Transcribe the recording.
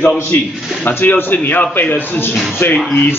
通性啊，这就是你要背的事情。所以以。